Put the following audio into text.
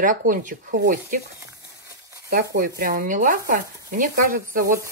Дракончик хвостик. Такой прямо милаха. Мне кажется, вот.